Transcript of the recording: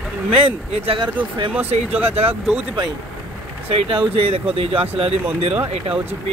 Main ଏ ଜାଗାର ଯେଉଁ famous, ଏଇ ଜାଗା ଯେଉଁଥିପାଇଁ, ସେଇଟା ହେଉଛି ଏଇ ଦେଖନ୍ତୁ, ଏଇ ଯେଉଁ ଆସିଲା ମନ୍ଦିର, ଏଇଟା ହେଉଛି।